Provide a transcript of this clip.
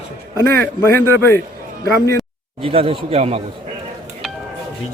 અને મહેન્દ્રભાઈ ગામની જીતા શું કહેવા માગો છો?